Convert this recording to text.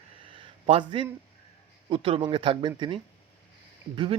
5 দিন উত্তরবঙ্গে থাকবেন তিনি। বিভিন্ন।